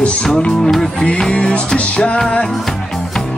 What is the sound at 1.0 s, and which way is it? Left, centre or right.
Music, centre.